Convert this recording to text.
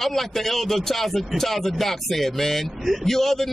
I'm like the elder Chaza Doc said, man. You other.